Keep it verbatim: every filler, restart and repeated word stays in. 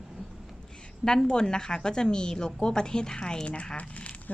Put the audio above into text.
ด้านบนนะคะก็จะมีโลโก้ประเทศไทยนะคะ